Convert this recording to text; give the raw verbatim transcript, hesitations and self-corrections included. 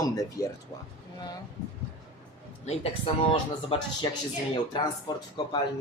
Wiertła. No. No i tak samo można zobaczyć, jak się zmieniał transport w kopalni.